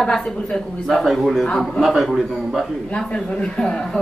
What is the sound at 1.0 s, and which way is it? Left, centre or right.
Speech, centre.